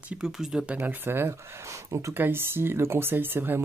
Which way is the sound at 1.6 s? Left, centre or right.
Right.